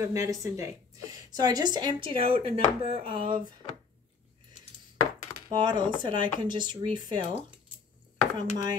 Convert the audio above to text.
Medicine Day. So I just emptied out a number of bottles that I can just refill from my